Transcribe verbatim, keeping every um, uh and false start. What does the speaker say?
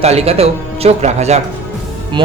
তালিকাতেও চোখ রাখা যাক।